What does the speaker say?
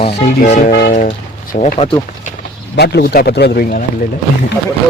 Side dish. சரி, பார்த்து. பாட்டில் குத்தா 10 ரூபா தருவீங்களா? இல்லை இல்லை.